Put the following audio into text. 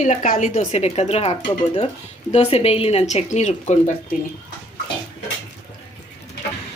ಇಲ್ಲ ಖಾಲಿ ದೋಸೆ ಬೇಕಾದರೂ ಹಾಕ್ಕೋಬೋದು. ದೋಸೆ ಬೇಯಲಿ, ನಾನು ಚಟ್ನಿ ರುಬ್ಕೊಂಡು ಬರ್ತೀನಿ.